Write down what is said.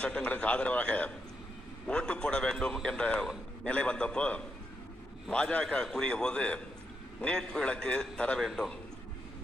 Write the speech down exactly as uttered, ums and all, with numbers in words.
சட்டங்களுக்கு ஆதரவாக ஓட்டு போட வேண்டும் என்ற நிலை வந்தப்போ பாஜக கூறிய போது நீட் விலக்கு தர வேண்டும்.